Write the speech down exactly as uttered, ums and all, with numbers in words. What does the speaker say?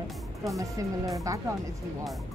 From a similar background as you are.